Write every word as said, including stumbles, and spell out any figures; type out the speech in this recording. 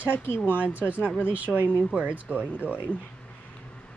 Tucky one, so it's not really showing me where it's going, going.